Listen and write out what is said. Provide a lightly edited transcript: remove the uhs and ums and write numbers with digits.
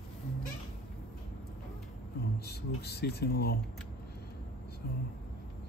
Oh, it looks sitting low. So.